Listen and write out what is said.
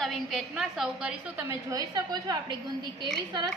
Serving પ્લેટમાં સર્વ કરીશું. તમે જોઈ શકો છો આપણી ગુંદી કેવી સરસ.